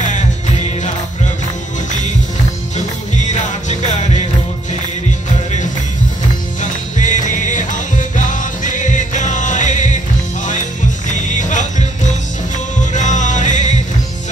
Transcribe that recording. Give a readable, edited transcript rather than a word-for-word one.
मैं तेरा प्रभु जी, तू ही राज करे हो तेरी मर्जी। संग तेरे हम गाते जाए, आए मुसीबत मुस्कुराए।